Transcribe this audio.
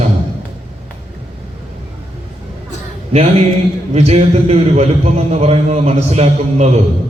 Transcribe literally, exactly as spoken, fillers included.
ഞാൻ ഈ വിജയത്തിന്റെ ഒരു വലുപ്പമെന്ന് പറയുന്നത് മനസ്സിലാക്കുന്നത്.